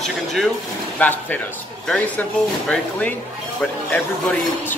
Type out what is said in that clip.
Chicken jus, mashed potatoes. Very simple, very clean, but everybody